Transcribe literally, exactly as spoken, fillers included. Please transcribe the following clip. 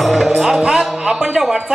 अर्थात आपण ज्या वाटचाल.